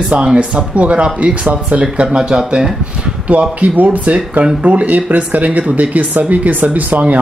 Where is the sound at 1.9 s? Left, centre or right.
Right.